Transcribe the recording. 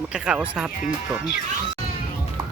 Kakausapin ko.